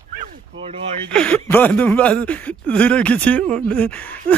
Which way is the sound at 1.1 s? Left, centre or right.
Centre.